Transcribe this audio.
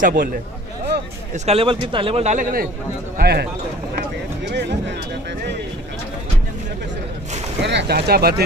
बोल रहे। इसका लेवल कितना? लेवल डाले कि नहीं? आया है चाचा।